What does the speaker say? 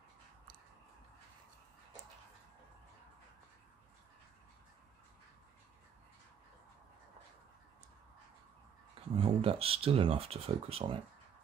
Can I hold that still enough to focus on it?